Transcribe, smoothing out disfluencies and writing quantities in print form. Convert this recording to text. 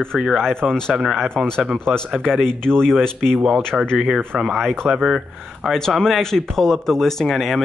For your iPhone 7 or iPhone 7 Plus, I've got a dual USB wall charger here from iClever. All right, so I'm gonna actually pull up the listing on